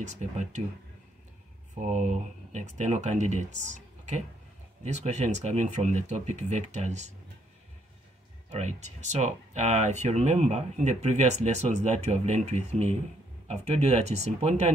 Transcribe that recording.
Paper 2 for external candidates. Okay, this question is coming from the topic vectors. All right, so if you remember in the previous lessons that you have learned with me, I've told you that it's important.